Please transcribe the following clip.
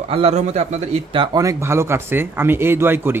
আল্লাহর রহমতে আপনাদের ঈদটা অনেক ভালো কাটছে, আমি এই দোয়াই করি।